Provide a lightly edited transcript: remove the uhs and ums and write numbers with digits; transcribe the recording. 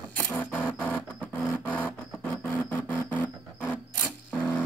(no speech)